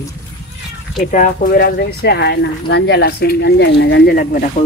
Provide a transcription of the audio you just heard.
এটা কবিরাজ বেশি হয় না, গাঞ্জা লাগছে, গাঞ্জা না, গাঞ্জা লাগবে এটা।